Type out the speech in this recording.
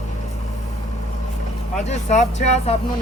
આ જે સાપ છે, આ સાપનું